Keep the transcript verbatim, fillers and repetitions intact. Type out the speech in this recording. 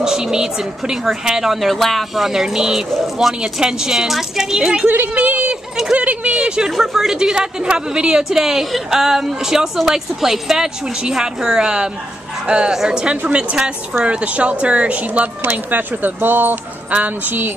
She meets and putting her head on their lap or on their knee, wanting attention, including me, including me. She would prefer to do that than have a video today. Um, she also likes to play fetch. When she had her um, uh, her temperament test for the shelter, she loved playing fetch with a ball. Um, she